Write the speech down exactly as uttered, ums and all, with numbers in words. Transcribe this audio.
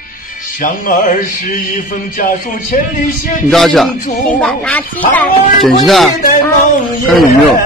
相儿是一封家书，千里写你咋去？拿鸡蛋。真是的，还有没有？